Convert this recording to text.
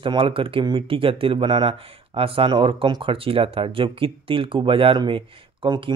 इस्तेमाल करके मिट्टी का तेल बनाना आसान और कम खर्चीला था, जबकि तेल को बाजार में कम।